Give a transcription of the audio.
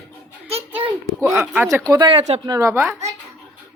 আচ্ছা, কোথায় গেছে আপনার বাবা?